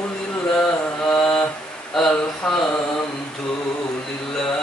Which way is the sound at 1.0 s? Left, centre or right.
Left.